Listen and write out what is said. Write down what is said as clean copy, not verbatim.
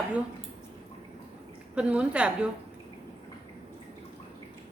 อยู่ เพิ่นหมุนแสบอยู่